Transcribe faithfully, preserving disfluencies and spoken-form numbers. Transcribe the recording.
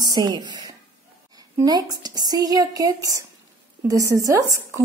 Safe. Next, see here kids. This is a school.